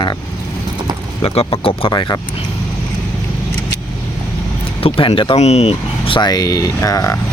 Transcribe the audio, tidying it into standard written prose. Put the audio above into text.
ครับ แล้วก็ประกบเข้าไปครับ ทุกแผ่นจะต้องใส่